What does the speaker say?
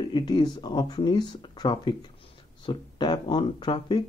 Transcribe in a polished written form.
It is option is traffic. So tap on traffic.